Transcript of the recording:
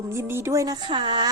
ยินดีด้วยนะคะ